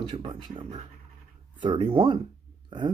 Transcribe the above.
Punch number 31.